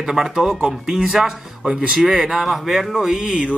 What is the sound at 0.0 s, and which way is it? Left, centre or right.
Speech, centre.